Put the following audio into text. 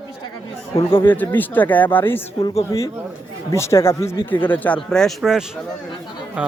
ফুলকপি হচ্ছে 20 টাকা এভারেজ। ফুলকপি 20 টাকা পিস বিক্রি করেছে। আর ফ্রেশ ফ্রেশ।